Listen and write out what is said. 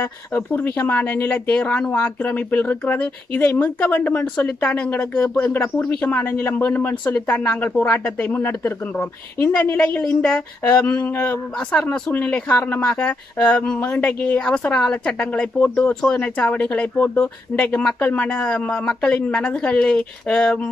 பூர்வீகமான நிலத்தை இராணுவ ஆக்கிரமிப்பில் இருக்கிறது. இதை மீட்க வேண்டும் என்று சொல்லித்தான் எங்களோட பூர்வீகமான நிலம் வேண்டும் என்று சொல்லித்தான் நாங்கள் போராட்டத்தை முன்னெடுத்திருக்கின்றோம். இந்த நிலையில் இந்த அசாதாரண சூழ்நிலை காரணமாக இன்றைக்கு அவசர கால சட்டங்களை போட்டு சோதனை சாவடிகளை போட்டு இன்றைக்கு மக்களின் மனதுகளை